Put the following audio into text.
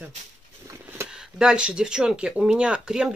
Дальше, девчонки, у меня крем.